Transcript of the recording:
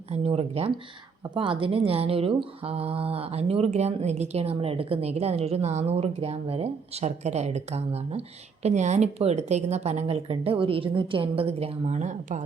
500 gram. അപ്പോൾ അതിന് ഞാനൊരു 500 ഗ്രാം നെല്ലിക്കയാണ് നമ്മൾ എടുക്കുന്നതെങ്കിൽ അതിനൊരു 400 ഗ്രാം വരെ ശർക്കര എടുക്കാവുന്നതാണ്. ഇപ്പം ഞാനിപ്പോൾ എടുത്തേക്കുന്ന പനങ്കൽക്കണ്ട് ഒരു 250 ഗ്രാമാണ്. അപ്പോൾ